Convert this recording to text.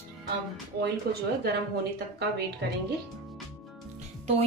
अब ऑयल को जो है गर्म होने तक का वेट करेंगे। तो।